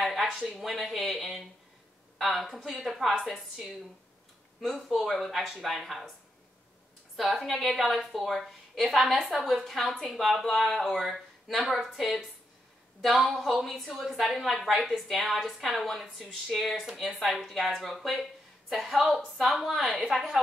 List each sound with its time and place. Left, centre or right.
0.0 s a sound: centre
0.3 s speech: right
0.6 s a woman's voice: centre
4.6 s a woman's voice: centre
7.2 s a woman's voice: centre